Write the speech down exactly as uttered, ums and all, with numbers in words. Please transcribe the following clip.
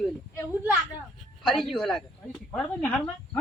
એવું જ લાગે. ફરી ગયું લાગે. શીખવાડ તો નિહાળમાં.